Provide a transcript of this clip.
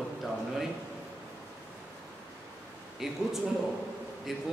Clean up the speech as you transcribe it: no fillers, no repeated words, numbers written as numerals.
कोत्ता न्हय? एकूच उलो देखून.